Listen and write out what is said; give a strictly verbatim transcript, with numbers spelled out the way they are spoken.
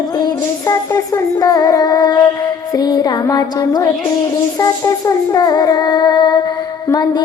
दिसते सुंदर, श्रीरामाची मूर्ती दिसते सुंदर. मंदिर.